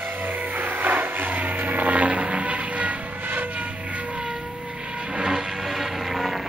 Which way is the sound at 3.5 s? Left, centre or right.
Right.